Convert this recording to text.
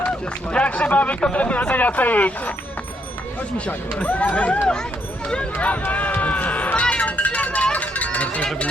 Jak się bawi, kto trafi ocenia CX?